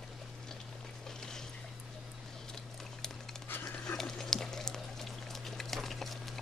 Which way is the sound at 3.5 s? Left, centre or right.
Left.